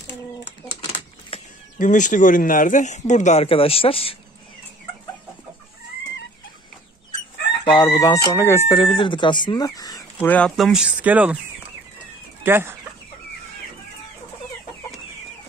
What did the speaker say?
Gümüşlü gorinler de burada arkadaşlar. Barbudan sonra gösterebilirdik aslında. Buraya atlamışız. Gel oğlum. Gel.